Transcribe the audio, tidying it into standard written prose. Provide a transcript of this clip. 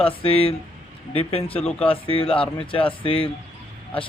असतील, डिफेन्सचे लोक असतील, आर्मीचे असतील, अशा.